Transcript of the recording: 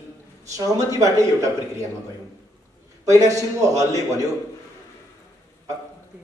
सहमतिबाटै एउटा प्रक्रियामा गयौँ। पहिला सिङ्गो हलले भन्यो।